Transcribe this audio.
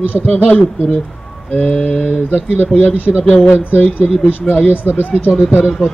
Również o tramwaju, który za chwilę pojawi się na Białołęce i chcielibyśmy, a jest zabezpieczony teren pod